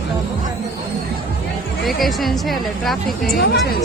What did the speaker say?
Vacation છે એટલે traffic એમ છે.